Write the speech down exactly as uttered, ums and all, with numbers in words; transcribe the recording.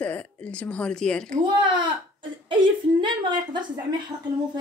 الجمهور ديالك؟ هو اي فنان ما غيقدرش زعما يحرق المفاجأة.